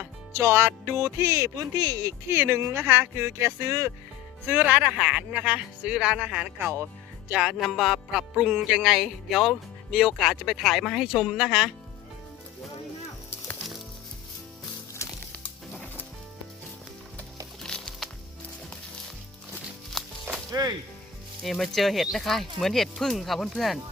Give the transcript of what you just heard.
จอดดูที่พื้นที่อีกที่หนึ่งนะคะ คือแกซื้อร้านอาหารนะคะ ซื้อร้านอาหารเก่า จะนำมาปรับปรุงยังไง เดี๋ยวมีโอกาสจะไปถ่ายมาให้ชมนะคะ Hey! นี่มาเจอเห็ดนะคะ เหมือนเห็ดผึ้งค่ะเพื่อนๆ